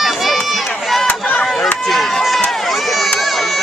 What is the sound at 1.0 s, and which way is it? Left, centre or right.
Chop, left.